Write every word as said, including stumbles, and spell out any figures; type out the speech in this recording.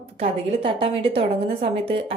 കഥകിൽ തട്ടാൻ വേണ്ടി തുടങ്ങുന്ന സമയത്ത്.